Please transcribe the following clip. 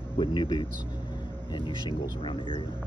with new boots and new shingles around the area.